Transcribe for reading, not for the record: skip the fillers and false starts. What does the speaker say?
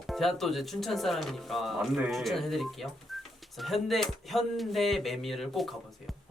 제가 또 이제 춘천 사람이니까 맞네. 추천을 해드릴게요. 그래서 현대 메밀을 꼭 가보세요.